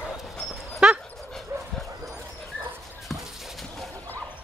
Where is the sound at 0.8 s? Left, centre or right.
Centre.